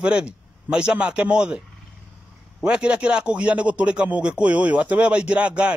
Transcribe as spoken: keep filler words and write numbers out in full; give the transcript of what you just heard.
Mũberethi maica make mothe. We kĩrĩa kĩrakũgia nĩ gũtũrĩka Mũgĩkũyũ ũyũ atĩ we waingĩra ngari.